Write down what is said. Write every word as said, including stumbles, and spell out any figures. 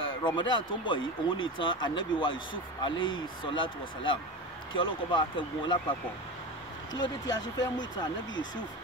Ramadan tó ń bọ̀ yìí, òun ni ìtàn Ànábì wa Yusuf aleyhi salatu wa salam, kí Ọlọ́run kó bá wa kẹ́gun wọn lápapọ̀. Kí ló dé tí a ṣe fẹ́ mú ìtàn Ànábì Yusuf?